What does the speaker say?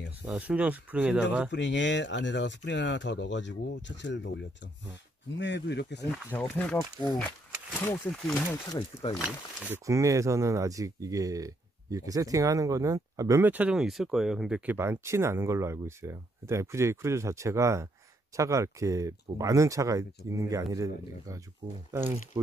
아, 순정 스프링에다가 순정 스프링에 안에다가 스프링 하나 더 넣어가지고 차체를 더 올렸죠. 국내에도 이렇게 작업해갖고 3호 세팅 해놓은 차가 있을까요, 이게? 이제 국내에서는 아직 이게 이렇게 세팅하는 거는 몇몇 차 정도 있을 거예요. 근데 그게 많지는 않은 걸로 알고 있어요. 일단 FJ 크루저 자체가 차가 이렇게 뭐 많은 차가 그렇죠. 있는 게 아니라 가지고 일단 뭐.